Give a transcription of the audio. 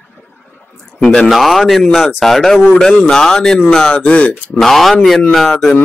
இந்த நான் என்ன சடவுடல் நான் என்னாது, நான் என்னாதுன்னா.